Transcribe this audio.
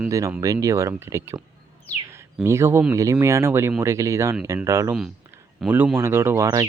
நம் வேண்டிய வரம் கிடைக்கும். மிகவும் எளிமையான வழிமுறைகளை தான் என்றாலும் முழு மனதோடு வாராகி.